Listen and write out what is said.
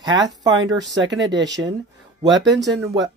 Pathfinder 2nd Edition, Weapons and